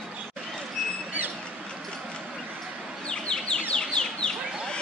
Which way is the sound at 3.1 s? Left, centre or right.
Left.